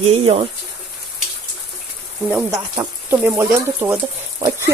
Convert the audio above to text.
Ó. Não dá, tá? Tô me molhando toda. Aqui,